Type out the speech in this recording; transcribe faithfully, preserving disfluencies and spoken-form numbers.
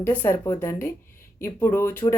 సరిపోద్దండి. ఇప్పుడు చూడ.